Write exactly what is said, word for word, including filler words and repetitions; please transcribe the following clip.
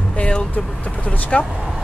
É a temperatura de escape.